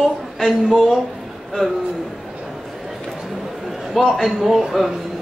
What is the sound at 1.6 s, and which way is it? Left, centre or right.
Speech, left.